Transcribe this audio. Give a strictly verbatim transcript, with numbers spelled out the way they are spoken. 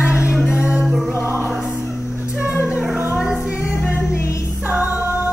In the grass, to the rise heavenly song.